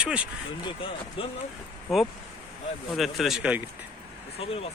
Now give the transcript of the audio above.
Dönecek ha. Dön lan. Hop. O da tırışka gitti. Sabır'a bas.